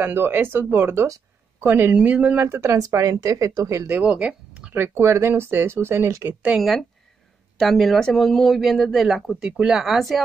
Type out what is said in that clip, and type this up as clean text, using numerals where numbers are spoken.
Estos bordos con el mismo esmalte transparente Fetogel de Vogue. Recuerden, ustedes usen el que tengan. También lo hacemos muy bien desde la cutícula hacia